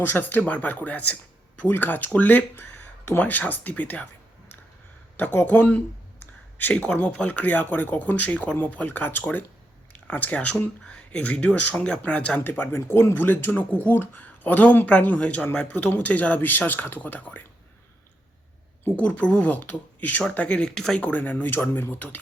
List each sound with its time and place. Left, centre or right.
0.0 s speech: left
5.1 s speech: left
12.4 s speech: left
18.9 s speech: centre
21.0 s speech: centre